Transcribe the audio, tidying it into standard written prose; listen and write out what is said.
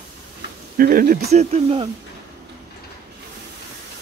Biberini pis ettin lan.